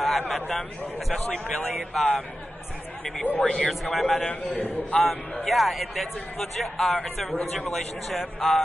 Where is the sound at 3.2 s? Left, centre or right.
Left.